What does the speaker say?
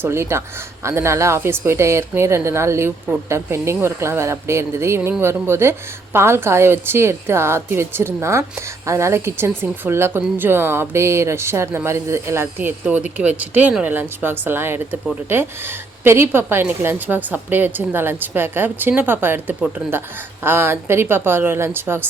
சொல்லிட்டான். அதனால் ஆஃபீஸ் போயிட்டு ஏற்கனவே 2 நாள் லீவ் போட்டேன். பெண்டிங் ஒர்க்லாம் வேறு அப்படியே இருந்தது. ஈவினிங் வரும்போது பால் காய வச்சு எடுத்து ஆற்றி வச்சுருந்தான். அதனால் கிச்சன் சிங்க் ஃபுல்லாக கொஞ்சம் அப்படியே ரஷ்ஷாக இருந்த மாதிரி இருந்தது. எல்லாத்தையும் எடுத்து ஒதுக்கி வச்சுட்டு என்னோடய லஞ்ச் பாக்ஸ் எல்லாம் எடுத்து போட்டுட்டு, பெரிய பாப்பா இன்றைக்கி லஞ்ச் பாக்ஸ் அப்படியே வச்சுருந்தா. லஞ்ச் பேக்கை சின்ன பாப்பா எடுத்து போட்டிருந்தா. பெரிய பாப்பா லஞ்ச் பாக்ஸ்.